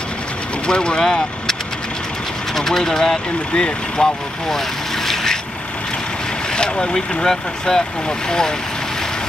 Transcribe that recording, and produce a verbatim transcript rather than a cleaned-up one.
Of where we're at, or where they're at in the ditch while we're pouring. That way we can reference that when we're pouring.